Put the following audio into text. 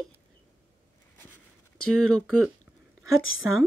16、83。